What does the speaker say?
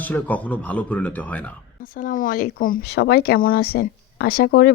আসলে কখনো ভালো পরিণতি হয় না। আসসালামু আলাইকুম, সবাই কেমন আছেন? আশা করি।